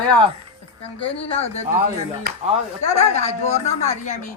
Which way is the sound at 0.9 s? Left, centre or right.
Centre.